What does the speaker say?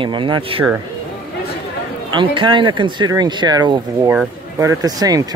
I'm not sure. I'm kind of considering Shadow of War, but at the same time,